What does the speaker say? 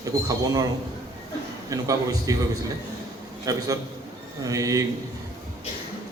একো খাব নোৱাৰোঁ, এনেকুৱা পৰিস্থিতি হৈ গৈছিলে। তাৰপিছত এই।